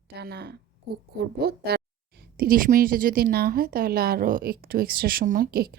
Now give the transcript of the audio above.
টানা কুক করব। তার 30 মিনিটে যদি না হয় তাহলে আরও একটু এক্সট্রা সময় কেক।